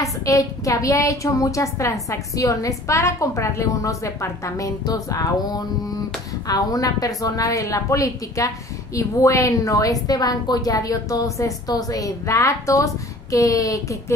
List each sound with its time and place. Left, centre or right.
0.0 s a woman's voice: left